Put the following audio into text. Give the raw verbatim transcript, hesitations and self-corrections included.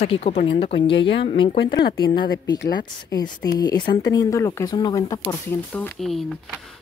Aquí componiendo con Yeya. Me encuentro en la tienda de Piglats. Este, están teniendo lo que es un noventa por ciento en